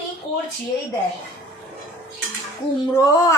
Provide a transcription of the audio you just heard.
করছি এই দেখ, কুমড়ো।